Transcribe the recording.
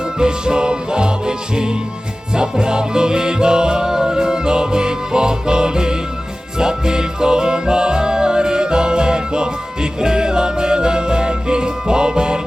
Пішов вдалечінь, за правду і долю нових поколінь, за тих, хто у морі далеко і крилами лелеки повернув.